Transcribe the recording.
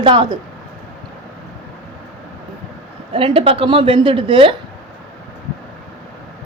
தான் அது. ரெண்டு பக்கமும் வெந்துடுது.